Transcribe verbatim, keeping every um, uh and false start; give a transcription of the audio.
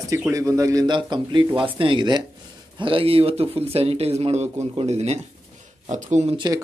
ಜಾಸ್ತಿ ಕೋಳಿ ಬಂದಾಗಲಿಂದ ಕಂಪ್ಲೀಟ್ ವಾಸನೆ ಆಗಿದೆ. ಹಾಗಾಗಿ ಇವತ್ತು ಫುಲ್ ಸ್ಯಾನಿಟೈಸ್ ಮಾಡಬೇಕು ಅಂದ್ಕೊಂಡಿದ್ದೀನಿ. ಅದಕ್ಕೂ ಮುಂಚೆ.